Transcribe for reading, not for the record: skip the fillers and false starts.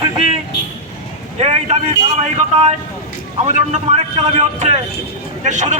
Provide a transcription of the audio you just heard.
এই দাবির ধারাবাহিকতায় আমাদের অন্যতম আরেকটা দাবি হচ্ছে যে শুধু।